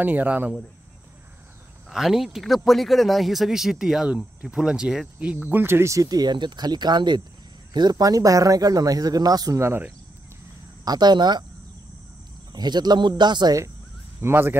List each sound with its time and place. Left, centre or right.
0.0 s speech: right
1.9 s a man's voice: centre; by 6.0 s right
6.0 s speech: right
9.6 s speech: right
10.9 s speech: right
12.5 s speech: right
14.2 s speech: right